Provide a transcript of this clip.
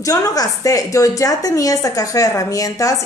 Yo no gasté, yo ya tenía esta caja de herramientas.